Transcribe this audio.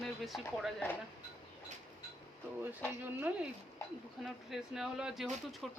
বেশি পরা যায় না, তো সেই জন্যই এই দুখানা ড্রেস নেওয়া হলো। আর যেহেতু ছোট।